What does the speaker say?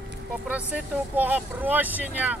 Попросити у Бога прощення.